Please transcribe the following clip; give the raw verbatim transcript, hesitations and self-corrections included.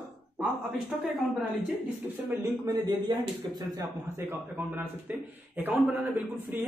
आप अपस्टॉक का अकाउंट बना लीजिए, डिस्क्रिप्शन में लिंक मैंने दे दिया है, डिस्क्रिप्शन से आप वहां से अकाउंट बना सकते हैं। अकाउंट बनाना बिल्कुल फ्री है।